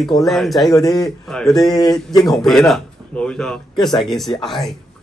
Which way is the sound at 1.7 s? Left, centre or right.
Centre.